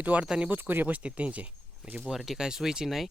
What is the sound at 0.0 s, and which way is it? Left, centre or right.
Speech, right.